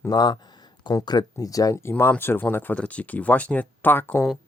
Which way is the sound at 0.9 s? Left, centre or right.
Left.